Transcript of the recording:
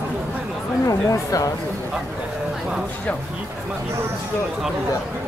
ここにもモンスターあるよ。じゃん。